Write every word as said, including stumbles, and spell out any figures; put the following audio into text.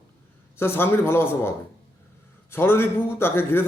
সে স্বামীর ভালোবাসা পাবে। ষড়রিপু তাকে ঘিরে।